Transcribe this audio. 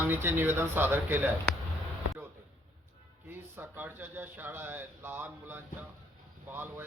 मागणीचे निवेदन सादर केले आहे होते की सकाळच्या ज्या शाळा आहेत, लहान मुलांच्या बालवय.